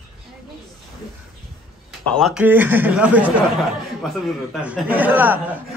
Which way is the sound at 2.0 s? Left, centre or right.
Centre.